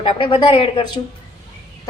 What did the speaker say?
આપણે વધારે એડ કરશું.